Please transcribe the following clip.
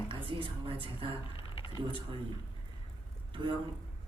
까지 정말 제가 그리고 저희 도영.